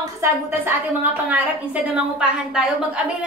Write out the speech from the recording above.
Ang kasagutan sa ating mga pangarap, instead na mangupahan tayo, mag-avail.